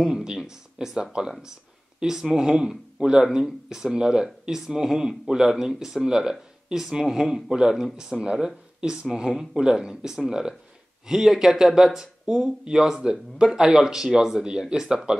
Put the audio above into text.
Deymiz, eslab qolamiz. Ismuhum ularning ismlari, ismuhum ularning ismlari, ismuhum ularning ismlari, ismuhum ularning ismlari. Hiya katabat, u yozdi, bir ayol kishi yozdi degan, eslab qolamiz.